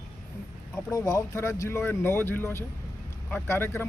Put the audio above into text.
આપણો વાવ થરાદ જિલ્લો એ નવો જિલ્લો છે. આ કાર્યક્રમ.